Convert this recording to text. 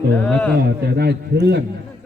แล้วก็จะได้เคลื่อน